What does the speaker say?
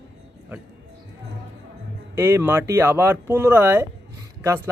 এই মাটি আবার পুনরায় গাছ।